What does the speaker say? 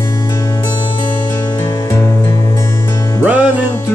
Running through.